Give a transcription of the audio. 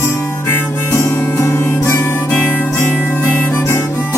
(no speech)